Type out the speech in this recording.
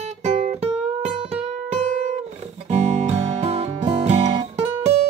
(no speech)